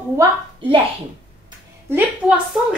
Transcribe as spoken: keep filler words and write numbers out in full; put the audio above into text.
هو لاحم. Les poissons.